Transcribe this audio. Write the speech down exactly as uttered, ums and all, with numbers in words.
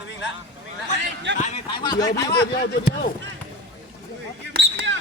เดียวพี่ตัวเดียวตัวเดียว